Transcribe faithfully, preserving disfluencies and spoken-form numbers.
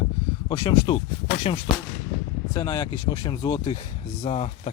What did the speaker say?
osiem sztuk. osiem sztuk. Cena jakieś osiem złotych za